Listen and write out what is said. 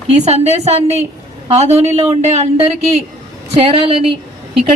ఈ సందేశాన్ని ఆదోనిలో ఉండే అందరికీ చేరాలని ఇక్కడ.